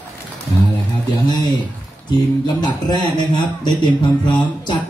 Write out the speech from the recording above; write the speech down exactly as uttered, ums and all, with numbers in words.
เอาละครับเดี๋ยวให้ทีมลำดับแรกนะครับ ได้เตรียมความพร้อมจัด